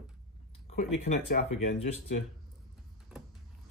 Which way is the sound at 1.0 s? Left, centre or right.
Left.